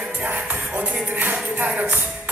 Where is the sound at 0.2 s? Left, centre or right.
Right.